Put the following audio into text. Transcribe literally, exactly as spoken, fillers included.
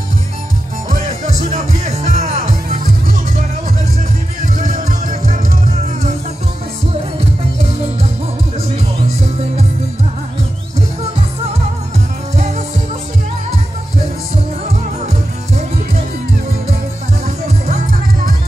Hoy esto es una fiesta. Junto a la voz del sentimiento, Eleonora Cardona. Nunca tuve suerte en el amor. Decimos. Siempre lastimado mi corazón, pero sigo siendo fiel soñador que vive y muere para la gente. Vamos a regalar.